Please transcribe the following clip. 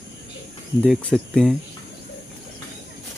देख सकते हैं।